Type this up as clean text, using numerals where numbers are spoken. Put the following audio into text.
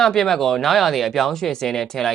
ပစ်မှတ်ကိုနောက်ရာသီအပြောင်းရွှေ့စာရင်းထဲထည့်လိုက်။